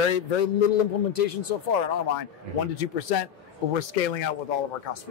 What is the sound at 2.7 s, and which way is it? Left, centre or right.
Speech, left.